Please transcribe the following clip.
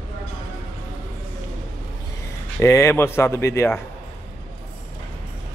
É, moçada do BDA.